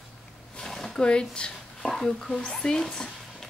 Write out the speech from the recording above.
Grate buccal seeds.